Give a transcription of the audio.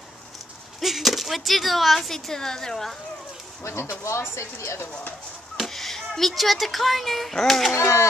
What did the wall say to the other wall? What did the wall say to the other wall? Meet you at the corner. Ah.